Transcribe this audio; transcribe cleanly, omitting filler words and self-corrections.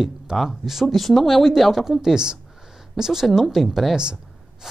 Tá? Isso não é o ideal que aconteça. Mas se você não tem pressa,